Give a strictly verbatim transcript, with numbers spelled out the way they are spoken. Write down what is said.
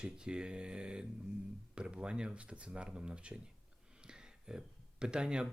Перебування в стаціонарному навчанні. Питання.